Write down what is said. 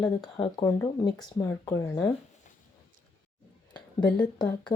ಅದಕ್ಕೆ ಹಾಕ್ಕೊಂಡು ಮಿಕ್ಸ್ ಮಾಡ್ಕೊಳ್ಳೋಣ. ಬೆಲ್ಲದ ಪಾಕ.